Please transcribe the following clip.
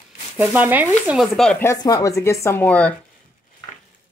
Because my main reason was to go to PetSmart was to get some more.